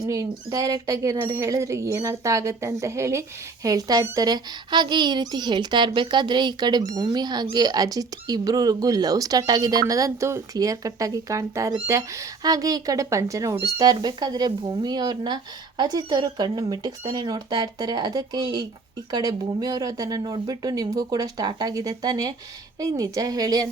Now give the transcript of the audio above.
ಡೈರೆಕ್ಟಾಗಿ ಏನಾದ್ರು ಹೇಳಿದ್ರೆ ಏನು ಅರ್ಥ ಆಗುತ್ತೆ ಅಂತ ಹೇಳಿ ಹೇಳ್ತಾ ಇರ್ತಾರೆ. ಹಾಗೆ ಈ ರೀತಿ ಹೇಳ್ತಾ ಇರಬೇಕಾದ್ರೆ ಈ ಕಡೆ ಭೂಮಿ ಹಾಗೆ ಅಜಿತ್ ಇಬ್ಬರಿಗೂ ಲವ್ ಸ್ಟಾರ್ಟ್ ಆಗಿದೆ ಅನ್ನೋದಂತೂ ಕ್ಲಿಯರ್ ಕಟ್ಟಾಗಿ ಕಾಣ್ತಾ ಇರುತ್ತೆ. ಹಾಗೆ ಈ ಕಡೆ ಪಂಚನ ಉಡಿಸ್ತಾ ಇರಬೇಕಾದ್ರೆ ಭೂಮಿ ಅವ್ರನ್ನ ಅಜಿತ್ ಅವರು ಕಣ್ಣು ಮಿಟುಕಿಸ್ತಾನೆ ನೋಡ್ತಾ ಇರ್ತಾರೆ. ಅದಕ್ಕೆ ಈ ಕಡೆ ಭೂಮಿಯವರು ಅದನ್ನು ನೋಡಿಬಿಟ್ಟು ನಿಮಗೂ ಕೂಡ ಸ್ಟಾರ್ಟ್ ಆಗಿದೆ ತಾನೇ, ಈಗ ನಿಜ ಹೇಳಿ.